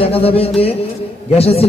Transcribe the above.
দেখা যাবে যে গ্যাসের।